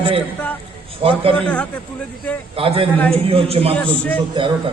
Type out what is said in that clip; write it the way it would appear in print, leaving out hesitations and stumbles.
সরকারি হাতে তুলে দিতে কাজের মজুরি হচ্ছে মাত্র 213 টাকা।